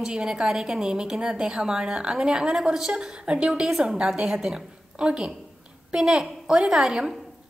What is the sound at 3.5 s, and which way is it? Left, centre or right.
A woman's voice, centre.